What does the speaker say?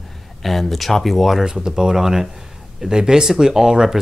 and the choppy waters with the boat on it. They basically all represent.